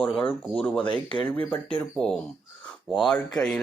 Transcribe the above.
கூறுவதை கேள்விப்பட்டிருப்போம். வாழ்க்கையில்.